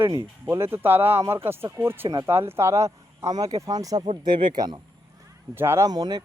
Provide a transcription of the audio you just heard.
বলে তো তারা আমার কাজটা করছে না, তাহলে তারা আমাকে ফান্ড সাপোর্ট দেবে কেন? যারা মনে